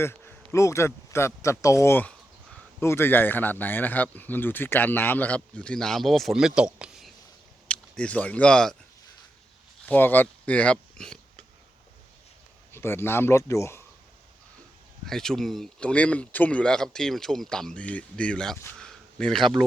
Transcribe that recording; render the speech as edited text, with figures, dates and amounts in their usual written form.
ลูกจะโต ลูกจะใหญ่ขนาดไหนนะครับ มันอยู่ที่การน้ำแล้วครับ อยู่ที่น้ำเพราะว่าฝนไม่ตก ที่สวนก็ พ่อก็นี่ครับ เปิดน้ำรถอยู่ ให้ชุ่ม ตรงนี้มันชุ่มอยู่แล้วครับ ที่มันชุ่มต่ำดีดีอยู่แล้ว นี่นะครับ